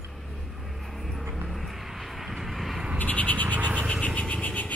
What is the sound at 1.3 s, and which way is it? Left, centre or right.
Vehicle, centre.